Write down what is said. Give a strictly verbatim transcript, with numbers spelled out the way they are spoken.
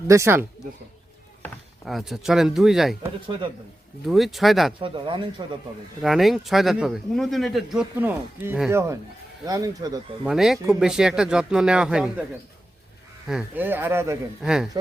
দেশাল। দেশাল। আচ্ছা, চলেন দুই যাই। এটা ছয় দাঁত ভাই। দুই ছয় দাঁত। ছয় দাঁত, রানিং ছয় দাঁত পাবে। রানিং ছয় দাঁত পাবে। কোনোদিন এটা যত্ন কি হ্যাঁ। দেওয়া হয়নি, রানিং ছয় দাঁত পাবে। মানে খুব বেশি একটা যত্ন নেওয়া হয়নি। দেখেন। হ্যাঁ। এই আড়া দেখেন। হ্যাঁ।